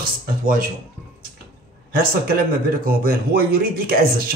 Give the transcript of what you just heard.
هتواجهه، هيحصل كلام ما بينك وما بينه، هو يريد لك أذى.